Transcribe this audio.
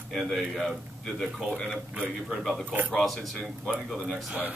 And they did the cold, and you've heard about the cold processing. Why don't you go to the next slide?